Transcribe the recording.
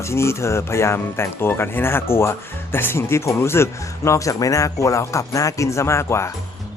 ที่นี่เธอพยายามแต่งตัวกันให้น่ากลัว แต่สิ่งที่ผมรู้สึกนอกจากไม่น่ากลัวแล้วกลับน่ากินซะมากกว่า